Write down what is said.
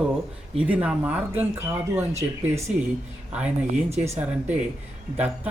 ఇది నా మార్గం కాదు అని చెప్పేసి ఆయన ఏం చేశారంటే దత్త.